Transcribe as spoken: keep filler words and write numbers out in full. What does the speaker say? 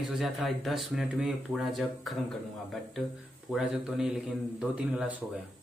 सोचा था दस मिनट में पूरा जग ख़त्म कर दूंगा, बट पूरा जग तो नहीं, लेकिन दो तीन गिलास हो गया।